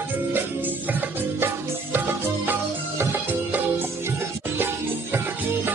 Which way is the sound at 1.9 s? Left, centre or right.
Right.